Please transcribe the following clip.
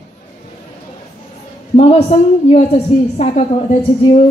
मगसङ युवा चस्पी शाखाको अध्यक्षज्यू।